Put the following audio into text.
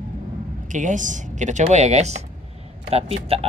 Oke guys, kita coba ya guys. Tapi tak